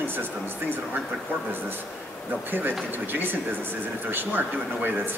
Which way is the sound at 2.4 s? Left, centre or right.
Right.